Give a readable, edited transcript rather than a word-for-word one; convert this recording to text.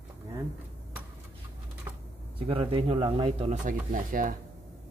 Yan. Siguraduhin nyo lang na ito nasa gitna siya.